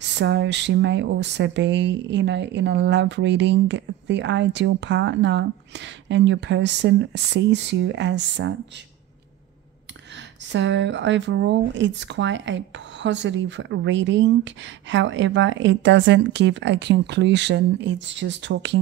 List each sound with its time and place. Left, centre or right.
0.0 s speech: right
10.5 s speech: right